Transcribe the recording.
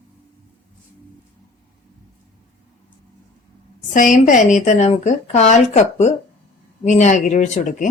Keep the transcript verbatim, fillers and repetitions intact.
Same പാനിൽ തന്നെ നമുക്ക് കാൽ കപ്പ് വിനാഗിരി ഒഴിച്ചു കൊടുക്കുക.